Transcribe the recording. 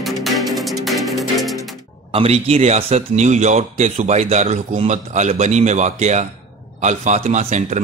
अमरीकी रियासत न्यूयॉर्क के सूबाई दारुल हुकूमत अल्बनी में वाक़या अल फातिमा सेंटर।